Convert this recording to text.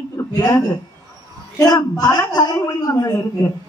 பிறகு ஏன்னா பல கலை வடிவங்கள் இருக்கு.